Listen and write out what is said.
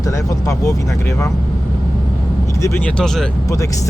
Telefon Pawłowi nagrywam. I gdyby nie to, że pod